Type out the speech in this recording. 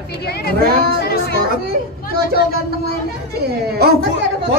Keren, seru banget. Cowok-cowok ganteng lainnya, cie. Oh, Masih ada foto.